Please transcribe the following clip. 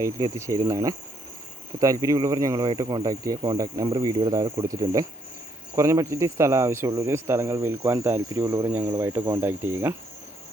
സൈറ്റിൽ എത്തിച്ചേരുന്നതാണ്. അപ്പോൾ താല്പര്യമുള്ളവർ ഞങ്ങളുമായിട്ട് കോൺടാക്ട് ചെയ്യുക. കോൺടാക്ട് നമ്പർ വീഡിയോയുടെ താഴെ കൊടുത്തിട്ടുണ്ട്. കുറഞ്ഞ ബഡ്ജറ്റിൽ സ്ഥലം ആവശ്യമുള്ളവർ, സ്ഥലങ്ങൾ വിൽക്കുവാൻ താല്പര്യമുള്ളവർ ഞങ്ങളുമായിട്ട് കോൺടാക്ട് ചെയ്യുക.